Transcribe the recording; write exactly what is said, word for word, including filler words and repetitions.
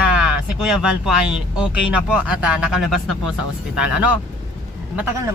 Uh, si Kuya Val po ay okay na po at uh, nakalabas na po sa ospital. Ano? Matagal na.